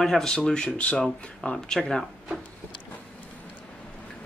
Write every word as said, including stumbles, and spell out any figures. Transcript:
Might have a solution, so um, check it out.